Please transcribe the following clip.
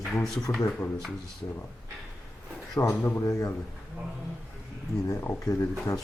Bunu sıfırda yapabilirsiniz, isteğe bağlı. Şu anda buraya geldi. Yine okeyledikten.